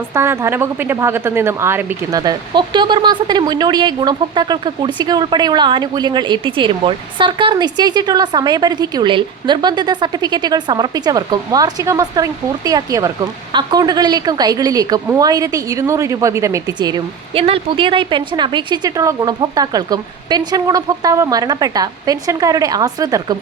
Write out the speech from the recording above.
സംസ്ഥാന ധനവകുപ്പിന്റെ ഭാഗത്തു നിന്നും ആരംഭിക്കുന്നത്. ഒക്ടോബർ മാസത്തിന് മുന്നോടിയായി ഗുണഭോക്താക്കൾക്ക് കുടിശ്ശിക ഉൾപ്പെടെയുള്ള ആനുകൂല്യങ്ങൾ എത്തിച്ചേരുമ്പോൾ സർക്കാർ നിശ്ചയിച്ചിട്ടുള്ള സമയപരിധിക്കുള്ളിൽ നിർബന്ധിത സർട്ടിഫിക്കറ്റുകൾ സമർപ്പിച്ചവർക്കും വാർഷിക മസ്റ്ററിംഗ് പൂർത്തിയാക്കിയവർക്കും അക്കൗണ്ടുകളിലേക്കും കൈകളിലേക്കും 3200 രൂപ വീതം എത്തിച്ചേരും. എന്നാൽ പുതിയതായി പെൻഷൻ അപേക്ഷിച്ചിട്ടുള്ള ഗുണഭോക്താക്കൾക്കും പെൻഷൻ ഗുണഭോക്താവ് മരണപ്പെട്ട പെൻഷൻകാരുടെ ആശ്രിതർക്കും